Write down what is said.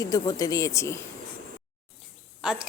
সিদ্ধ করতে দিয়েছি। আজকে।